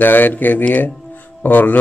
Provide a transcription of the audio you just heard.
हिदायत के लिए और।